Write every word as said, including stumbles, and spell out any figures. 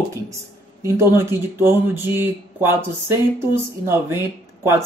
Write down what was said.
Tokens, em torno aqui de torno de quatrocentos e noventa,